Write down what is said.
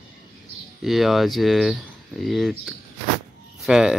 ये आज ये।